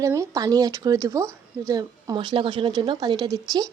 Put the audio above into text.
আমি পানি অ্যাড করে দেবো, মশলা কষানোর জন্য পানিটা দিচ্ছি।